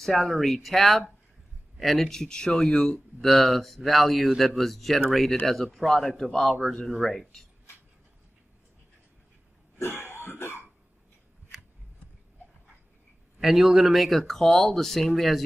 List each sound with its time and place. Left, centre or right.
0.0 s speech: centre
3.2 s speech: centre
9.8 s throat clearing: left
13.4 s speech: centre